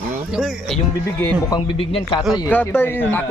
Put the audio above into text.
Eh, yung bibig eh, bukang bibig niyan, katay eh. Katay. Siyempre,